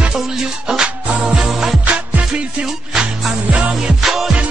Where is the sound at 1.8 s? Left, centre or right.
Right.